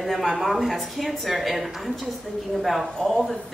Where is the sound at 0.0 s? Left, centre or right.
Centre.